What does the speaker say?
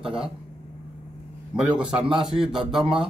మరి ఒక సన్నాసి దద్దమ్మ.